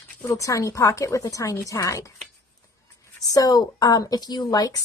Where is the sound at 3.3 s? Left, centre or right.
Left.